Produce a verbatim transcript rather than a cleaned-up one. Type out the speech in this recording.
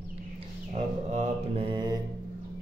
अब आपने।